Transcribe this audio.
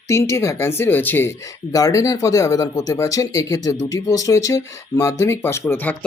তিনটি ভ্যাকান্সি রয়েছে। গার্ডেনার পদে আবেদন করতে পারছেন, এক্ষেত্রে দুটি পোস্ট রয়েছে, মাধ্যমিক পাশ করে থাকতে।